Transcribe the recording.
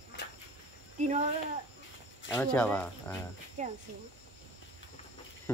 Thì nó À, nó trèo vào. À. Trèo xuống.